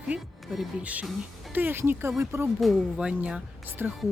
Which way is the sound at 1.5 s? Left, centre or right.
Right.